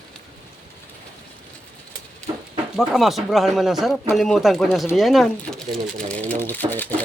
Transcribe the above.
Baka masubrahan man ang sarap, malimutan ko niya sa biyanan. Ganyan talaga. Inubos talaga sa.